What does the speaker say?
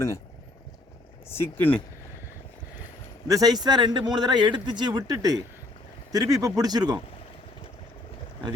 சிக்குன்னு இந்த சைஸ் தான் 2-3 தடவை எடுத்துச்சு விட்டுட்டு திருப்பி இப்போ பிடிச்சிருக்கோம். அது.